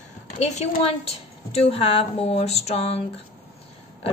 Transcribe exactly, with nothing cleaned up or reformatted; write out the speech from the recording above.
If you want to have more strong